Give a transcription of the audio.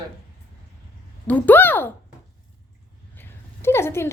দুটো? ঠিক আছে, তিনটে।